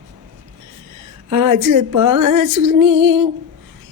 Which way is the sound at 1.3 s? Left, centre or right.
Right.